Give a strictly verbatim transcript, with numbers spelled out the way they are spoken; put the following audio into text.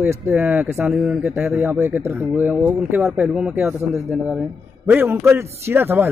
इस किसान यूनियन के तहत यहाँ पे एकत्रित हुए हैं, वो उनके बारे पहलुओं में क्या संदेश देना चाह रहे हैं? भाई उनका सीधा सवाल।